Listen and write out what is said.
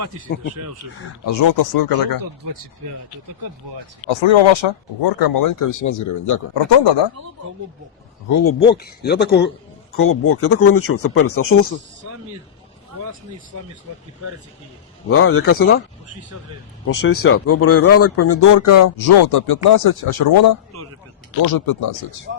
І дешевше буде. А жовта сливка така? Жовта 25, а така 20. А слива ваша? Горка маленька, 18 гривень. Дякую. Ротонда, да? Колобок. Голубок. Я такого. Колобок. Я такого не чув. Це перець. А що за? Самі класний, самі сладкий перець, який є. Да, яка ціна? По 60 гривень. По 60. Добрий ранок, помідорка. Жовта 15, а червона? Тоже 15. Тоже 15.